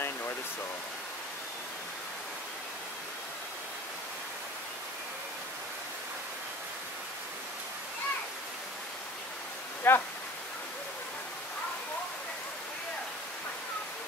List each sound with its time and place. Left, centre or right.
9.8 s speech: left